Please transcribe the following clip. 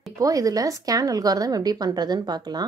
இப்போது இதில் scan algorithm எப்படி பண்ணுறதுன்னு பார்க்கலாம்.